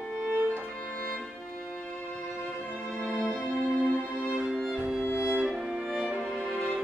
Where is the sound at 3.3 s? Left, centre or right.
Centre.